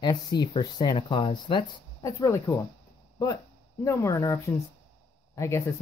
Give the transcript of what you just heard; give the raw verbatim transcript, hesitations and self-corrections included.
S C for Santa Claus. So that's, that's really cool. But no more interruptions. I guess it's